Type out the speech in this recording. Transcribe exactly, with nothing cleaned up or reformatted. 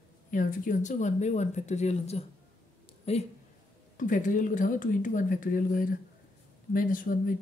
यहाँबाट के हुन्छ? One by one factorial हुन्छ है। टु फ्याक्टोरियलको ठाउँमा two into one factorial गएर minus one by.